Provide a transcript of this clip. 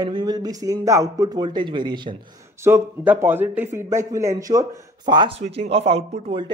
And we will be seeing the output voltage variation. So the positive feedback will ensure fast switching of output voltage.